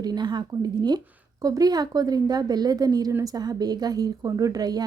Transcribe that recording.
ಹಾಕ್ಕೊಂಡಿದ್ದೀನಿ. ಕೊಬ್ಬರಿ ಹಾಕೋದ್ರಿಂದ ಬೆಲ್ಲದ ನೀರನ್ನು ಸಹ ಬೇಗ ಹೀರ್ಕೊಂಡು ಡ್ರೈ.